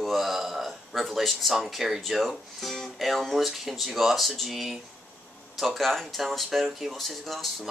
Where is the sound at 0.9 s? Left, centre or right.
Centre.